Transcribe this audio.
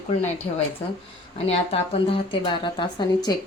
बिलकुल नाही ठेवायचं. आणि आता आपण 10 ते 12 तासांनी चेक.